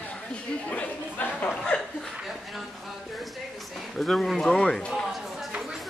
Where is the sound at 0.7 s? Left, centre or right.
Centre.